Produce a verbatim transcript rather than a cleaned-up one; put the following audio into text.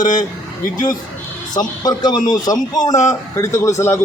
ವಿದ್ಯುತ್ ಸಂಪರ್ಕವನ್ನು ಸಂಪೂರ್ಣ ಕಡಿತಗೊಳಿಸಲಾಗುತ್ತದೆ.